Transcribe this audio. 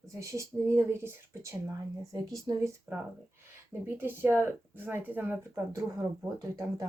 За щось нові якісь починання, за якісь нові справи. Не бійтеся знайти там, наприклад, другу роботу і так далі.